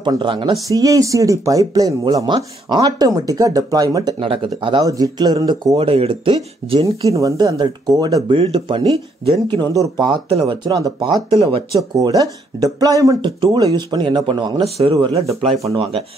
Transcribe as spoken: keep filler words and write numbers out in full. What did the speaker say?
பண்றாங்கன்னா CICD pipeline மூலமா ஆட்டோமேட்டிக்கா டெப்ளாய்மெண்ட் நடக்குது. அதாவது ஜிட்ல இருந்து கோடை எடுத்து ஜென்கின் வந்து அந்த கோடை பில்டு பண்ணி ஜென்கின் வந்து ஒரு பாத்துல வச்சிரும். அந்த பாத்துல வச்ச கோடை டெப்ளாய்மெண்ட் டூலை யூஸ் பண்ணி என்ன பண்ணுவாங்கன்னா சர்வர்ல டெப்ளாய் பண்ணுவாங்க.